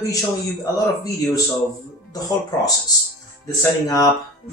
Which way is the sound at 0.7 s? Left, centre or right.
Centre.